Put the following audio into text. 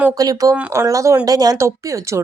മൂക്കൊലിപ്പും ഉള്ളതുകൊണ്ട് ഞാൻ തൊപ്പി വെച്ചു.